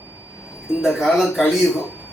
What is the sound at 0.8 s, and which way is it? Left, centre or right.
Speech, centre.